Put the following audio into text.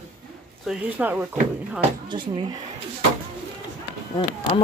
So he's not recording, huh? Just me. I'm.